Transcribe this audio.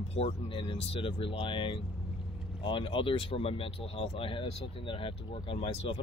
Important, and instead of relying on others for my mental health, I have something that I have to work on myself.